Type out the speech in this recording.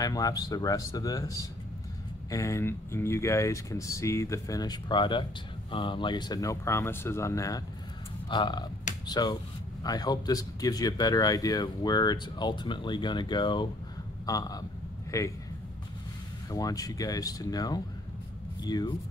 Time-lapse the rest of this, and you guys can see the finished product. Like I said, no promises on that. So I hope this gives you a better idea of where it's ultimately going to go. Hey, I want you guys to know you